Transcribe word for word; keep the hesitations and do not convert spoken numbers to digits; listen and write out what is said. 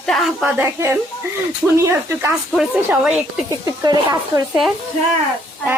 আপা দেখেন, উনিও একটু কাজ করছে, সবাই একটু একটু করে কাজ করছে। হ্যাঁ।